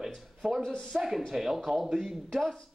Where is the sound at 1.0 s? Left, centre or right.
Centre.